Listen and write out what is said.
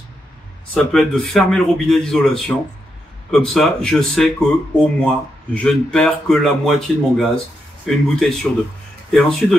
Ça peut être de fermer le robinet d'isolation. Comme ça, je sais qu'au moins, je ne perds que la moitié de mon gaz, une bouteille sur deux. Et ensuite,